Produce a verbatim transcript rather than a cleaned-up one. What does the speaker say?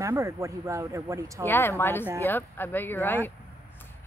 Remembered what he wrote or what he told. Yeah, it might have. That. Yep, I bet you're Yeah. right.